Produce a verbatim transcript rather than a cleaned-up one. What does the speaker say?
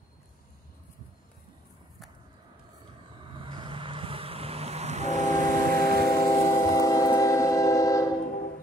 (no speech)